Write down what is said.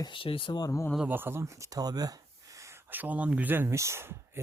Şeysi var mı ona da bakalım. Kitabe. Şu alan güzelmiş.